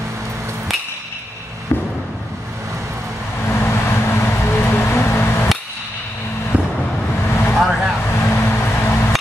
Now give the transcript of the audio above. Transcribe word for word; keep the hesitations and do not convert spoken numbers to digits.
Outer half.